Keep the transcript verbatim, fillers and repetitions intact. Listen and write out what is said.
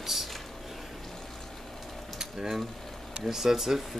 And I guess that's it for.